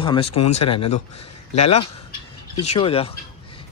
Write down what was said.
हमें सुकून से रहने दो। लैला पीछे हो जा।